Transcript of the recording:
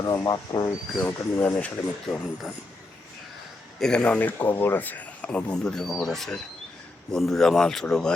মাত্র 1 কিলোমিটার মিলনের সাথে মৃত্যু সন্তান। এখানে অনেক কবর আছে, আমার বন্ধুদের কবর আছে, বন্ধু জামাল, ছোট ভাই।